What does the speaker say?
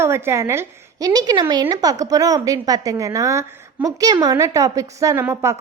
Our channel. இன்றைக்கி நம்ம என்ன பார்க்க போகிறோம் அப்படின்னு பார்த்தீங்கன்னா, முக்கியமான டாபிக்ஸ் தான் நம்ம பார்க்க.